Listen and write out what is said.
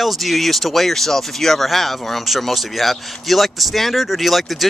Do you use to weigh yourself, if you ever have, or I'm sure most of you have? Do you like the standard or do you like the